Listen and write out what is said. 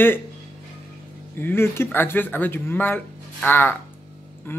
Et l'équipe adverse avait du mal à